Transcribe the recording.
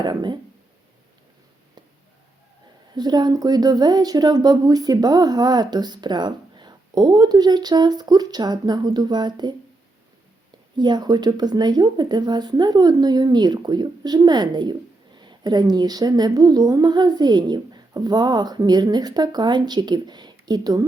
Зранку й до вечора в бабусі багато справ. От уже час курчат нагодувати. Я хочу познайомити вас з народною міркою, жменею. Раніше не було магазинів, ваг, мірних стаканчиків, і тому